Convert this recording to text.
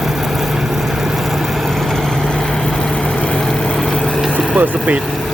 Super Speed.